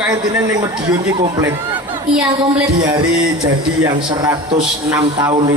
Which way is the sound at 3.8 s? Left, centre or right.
Centre.